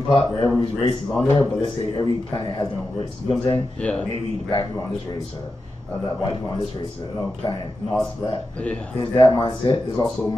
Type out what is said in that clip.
Pot where every race is on there, but let's say every planet has their own race. You know what I'm saying? Yeah. Maybe the black people on this race, or the white people on this race, or planet, and all that. Yeah. There's that mindset. There's also